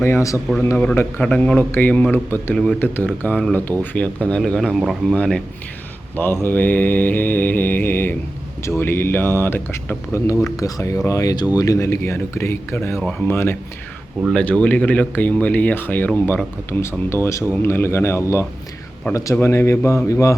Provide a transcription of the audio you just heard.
പ്രയാസപ്പെടുന്നവരുടെ കടങ്ങളൊക്കെയും എളുപ്പത്തിൽ വീട്ടിൽ തീർക്കാനുള്ള തൗഫീഖ് നൽകണം റഹ്മാനെ. അല്ലാഹുവേ, ജോലിയില്ലാതെ കഷ്ടപ്പെടുന്നവർക്ക് ഖൈറായ ജോലി നൽകി അനുഗ്രഹിക്കണേ റഹ്മാനെ. ഉള്ള ജോലികളിലൊക്കെയും വലിയ ഖൈറും ബറക്കത്തും സന്തോഷവും നൽകണേ അല്ലാഹ്. പടച്ചവനെ, വിവാഹ.